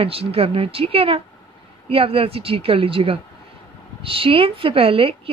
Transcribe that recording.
Mention करना है, ठीक है ना। ये आप ज़रा सी ठीक कर लीजिएगा। शेन से पहले।